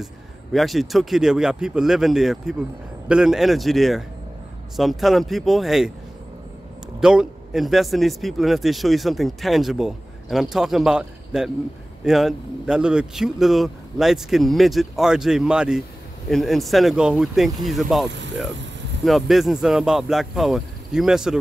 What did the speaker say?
We actually took you there. We got people living there, people building energy there. So I'm telling people, hey, don't invest in these people unless they show you something tangible. And I'm talking about that, you know, that little cute little light-skinned midget RJ Madi in Senegal who think he's about, you know, business and about black power. You mess with the